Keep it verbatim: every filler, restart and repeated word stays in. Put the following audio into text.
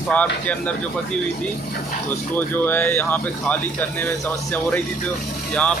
Farm के अंदर जो फंसी हुई थी तो उसको जो है यहाँ पे खाली करने में समस्या हो रही थी, तो यहाँ।